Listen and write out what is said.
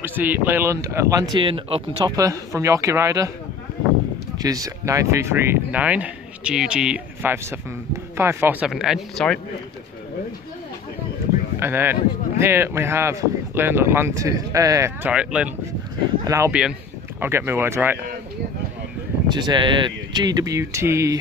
We see Leyland Atlantean open topper from Yorkie Rider, which is 9339 GUG 57547N, sorry. And then here we have Leyland Atlantis, sorry, Leyland and Albion, I'll get my words right, which is a GWT.